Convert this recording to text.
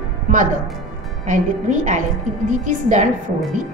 mother, and reallocate. It is done for the